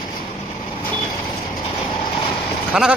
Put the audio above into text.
खाना खा।